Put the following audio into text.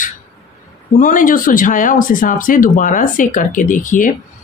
उन्होंने जो सुझाया उस हिसाब से दोबारा से करके देखिए।